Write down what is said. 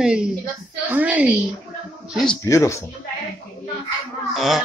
Hi. She's beautiful.